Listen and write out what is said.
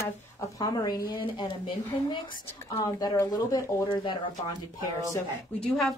A Pomeranian and a Min Pin mix that are a little bit older that are a bonded pair. So we do have